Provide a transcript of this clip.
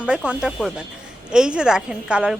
নাম্বারে কন্ট্যাক্ট করবেন। এই যে দেখেন কালার।